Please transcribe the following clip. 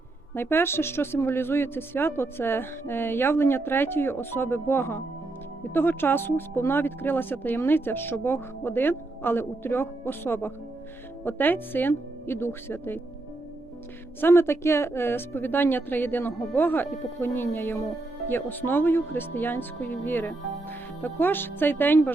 Найперше, що символізує це свято, це явлення третьої особи Бога. Від того часу сповна відкрилася таємниця, що Бог один, але у трьох особах: Отець, Син і Дух Святий. Саме таке сповідання триєдиного Бога і поклоніння Йому є основою християнської віри. Також цей день